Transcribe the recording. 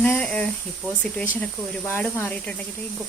ഇപ്പോൾ സിറ്റുവേഷനൊക്കെ ഒരുപാട് മാറിയിട്ടുണ്ടെങ്കിൽ.